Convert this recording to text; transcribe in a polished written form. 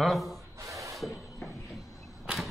ها.